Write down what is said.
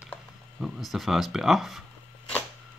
Oh, that's the first bit off.